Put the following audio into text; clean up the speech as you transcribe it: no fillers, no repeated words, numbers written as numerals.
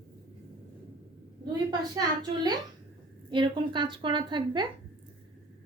দুই পাশে আঁচলে এরকম কাজ করা থাকবে।